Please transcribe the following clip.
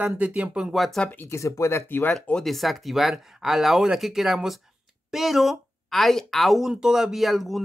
Tiempo en WhatsApp y que se puede activar o desactivar a la hora que queramos, pero hay aún todavía